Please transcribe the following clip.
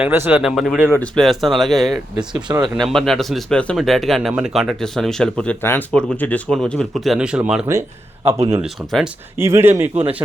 వెంకటేశ్వర గారి నెంబర్ని వీడియోలో డిస్ప్లే చేస్తాను. అలాగే డిస్క్రిప్షన్లో నెంబర్ని, అడ్రస్ డిస్ప్లే చేస్తాను. మీరు డైరెక్ట్గా ఆ నెంబర్ని కాంటాక్ట్ చేస్తాను. విషయాలు పూర్తిగా ట్రాన్స్పోర్ట్ గురించి, డిస్కౌంట్ గురించి మీరు పూర్తిగా అన్ని విషయాలు మాట్లాడుకుని ఆ పుంజులు తీసుకోండి. ఫ్రెండ్స్, ఈ వీడియో మీకు నచ్చిన.